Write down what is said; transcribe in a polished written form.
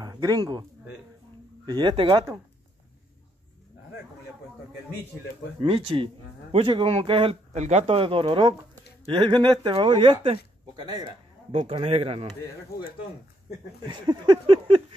Gringo. Sí. ¿Y este gato? A ver cómo le ha puesto aquel Michi le ha puesto. Michi. Pucha, como que es el gato de Dororoco. Y ahí viene este, babu, y este. Boca Negra. Boca Negra, ¿no? Sí, es el juguetón.